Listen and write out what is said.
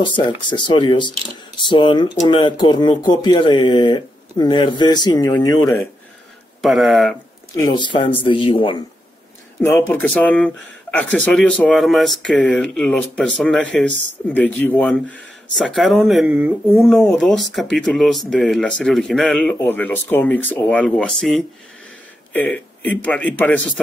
Accesorios son una cornucopia de nerdez y ñoñura para los fans de G1. No, porque son accesorios o armas que los personajes de G1 sacaron en uno o dos capítulos de la serie original o de los cómics o algo así. Y para eso está.